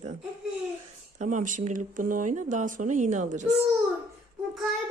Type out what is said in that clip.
Evet. Tamam, şimdilik bunu oyna. Daha sonra yine alırız. Dur. Bu.